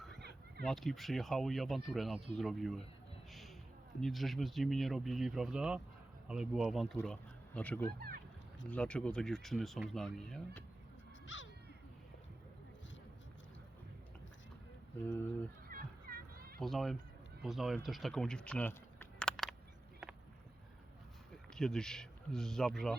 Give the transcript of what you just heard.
Matki przyjechały i awanturę nam tu zrobiły. Nic żeśmy z nimi nie robili, prawda? Ale była awantura. Dlaczego te dziewczyny są z nami, nie? Poznałem też taką dziewczynę kiedyś z Zabrza.